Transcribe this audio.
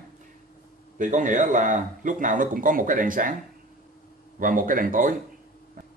Thì có nghĩa là lúc nào nó cũng có một cái đèn sáng và một cái đèn tối.